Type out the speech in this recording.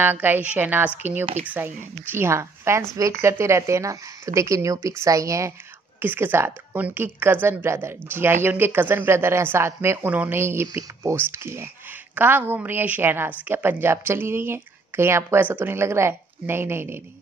Guys, Shehnaaz की new pics आई हैं। जी हाँ, फैंस वेट करते रहते हैं ना, तो देखिए न्यू पिक्स आई हैं। किसके साथ? उनकी कज़न ब्रदर। जी हाँ, ये उनके कज़न ब्रदर हैं, साथ में उन्होंने ये पिक पोस्ट की है। कहाँ घूम रही है शहनाज? क्या पंजाब चली गई हैं? कहीं आपको ऐसा तो नहीं लग रहा है? नहीं नहीं नहीं नहीं।